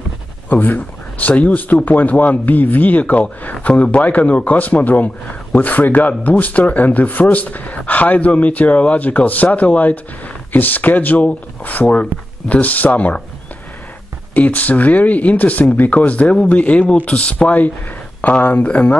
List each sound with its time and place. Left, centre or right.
0.5 s a man's voice: left
14.3 s a man's voice: left